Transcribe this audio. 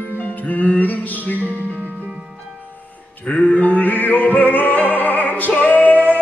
To the sea, to the open arms.